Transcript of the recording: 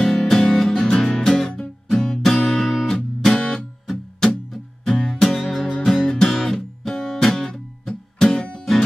(no speech)